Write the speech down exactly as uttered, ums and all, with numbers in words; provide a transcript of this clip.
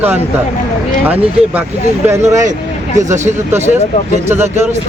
का आणता आणि जे बाकीचे बॅनर आहेत ते जसेच तसेच त्यांच्या जागेवरच.